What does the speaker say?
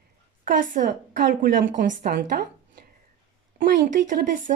Ca să calculăm constanta, mai întâi trebuie să